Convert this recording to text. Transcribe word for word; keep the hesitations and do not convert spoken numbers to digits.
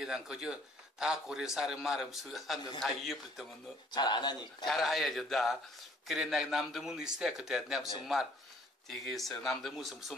그저 다 고래 사람 말음 수 다 이해부터면 잘 안 하니까. 잘 알아야죠 다. 그래 나 남대문 있을 때 그때 내 무슨 말 되게 남대문.